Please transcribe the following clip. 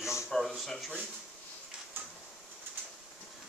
Young part of the century.